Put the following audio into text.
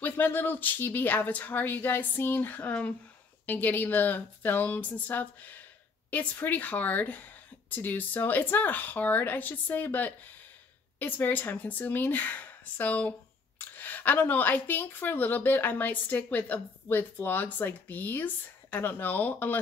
With my little chibi avatar you guys seen, and getting the films and stuff, it's pretty hard to do so. It's not hard, I should say, but it's very time consuming. So I don't know. I think for a little bit I might stick with vlogs like these. I don't know, unless